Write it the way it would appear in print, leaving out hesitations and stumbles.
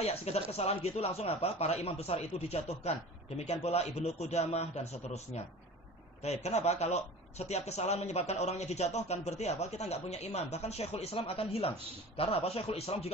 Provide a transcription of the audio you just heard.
Ya, sekedar kesalahan gitu langsung apa? Para imam besar itu dijatuhkan. Demikian pula Ibnu Qudamah dan seterusnya. Baik, kenapa? Kalau setiap kesalahan menyebabkan orangnya dijatuhkan, berarti apa? Kita nggak punya imam. Bahkan Syekhul Islam akan hilang. Karena apa? Syekhul Islam juga